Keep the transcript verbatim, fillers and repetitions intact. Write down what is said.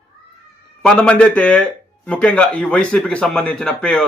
కొంతమంది అయితే ముఖ్యంగా ఈ వైసీపీకి సంబంధించిన పే.